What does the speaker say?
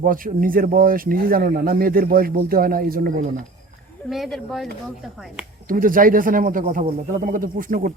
নিজের বয়স নিজে জানো না, না মেয়েদের বয়স বলতে হয় না এই জন্য বলো না? মেয়েদের বয়স বলতে হয় না। তুমি তো জাহিদ হাসানের মতো কথা বললো, তাহলে তোমাকে তো প্রশ্ন করতে।